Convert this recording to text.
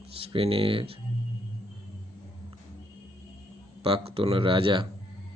স্পেনের প্রাক্তন রাজা।